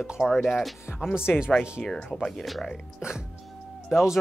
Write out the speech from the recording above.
The card at. I'm gonna say it's right here. Hope I get it right. Those are